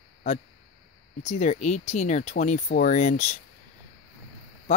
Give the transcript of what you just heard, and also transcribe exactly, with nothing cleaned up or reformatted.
A, it's either eighteen or twenty-four inch.